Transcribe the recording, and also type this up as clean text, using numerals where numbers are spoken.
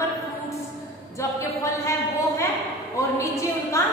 Fruits जो आपके फल है वो है, और नीचे उनका।